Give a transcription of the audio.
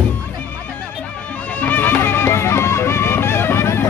(no speech)